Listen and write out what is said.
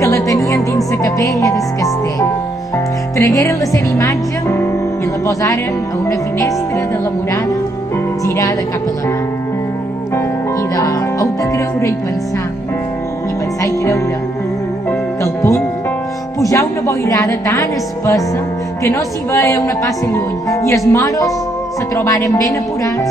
Que la tenien dins la capella del castell. Tragueren la seva imatge i la posaren a una finestra de la murada girada cap a la mar. I de heu de creure i pensar, i pensar i creure, que al punt pujà una boirada tan espessa que no s'hi veia una passa lluny i els moros se trobaren ben apurats.